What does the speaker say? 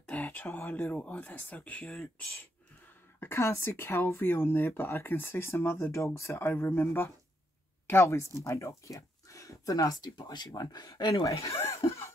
That, oh, little, oh, that's so cute. I can't see Calvi on there, but I can see some other dogs that I remember. Calvi's my dog, yeah. The nasty bitey one. Anyway.